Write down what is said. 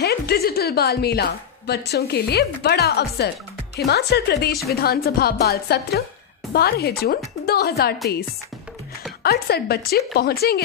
है डिजिटल बाल मेला, बच्चों के लिए बड़ा अवसर। हिमाचल प्रदेश विधानसभा बाल सत्र 12 जून 2023। 68 बच्चे पहुंचेंगे।